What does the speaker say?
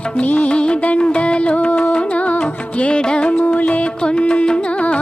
నీ దండలోన ఎడములే కొన్నా.